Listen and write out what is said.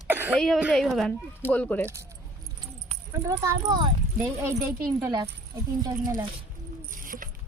এইভাবে এইভাবে আন, গোল করে। এই তিনটা লেখ, এই তিনটা এখানে লেখ।